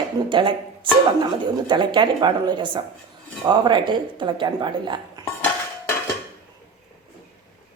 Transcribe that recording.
ഒന്ന് തിളച്ച് വന്നാൽ മതി. ഒന്ന് തിളയ്ക്കാനേ പാടുള്ളൂ രസം, ഓവറായിട്ട് തിളയ്ക്കാൻ പാടില്ല.